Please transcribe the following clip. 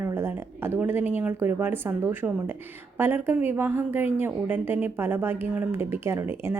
ഉള്ളതാണ്. അതുകൊണ്ട് തന്നെ ഞങ്ങൾക്ക് ഒരുപാട് സന്തോഷവുമുണ്ട്. പലർക്കും വിവാഹം കഴിഞ്ഞ ഉടൻ തന്നെ പല ഭാഗ്യങ്ങളും ലഭിക്കാറുണ്ട്. എന്നാൽ.